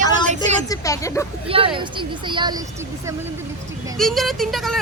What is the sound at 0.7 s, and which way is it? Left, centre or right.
Speech, centre.